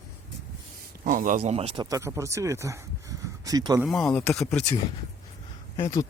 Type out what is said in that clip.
О, зараз, бачите, аптека працює, та світла нема, але аптека працює. І тут.